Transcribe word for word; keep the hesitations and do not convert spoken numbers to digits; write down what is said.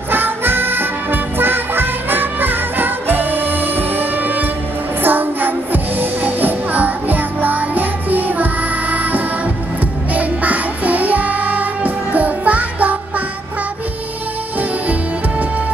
ชาวนา ชาติไทยนับว่าโชคดี ทรงนำเศรษฐกิจพอเพียงหล่อเลี้ยงชีวา เป็นปรัชญา เกิดฟ้ากองปาทวี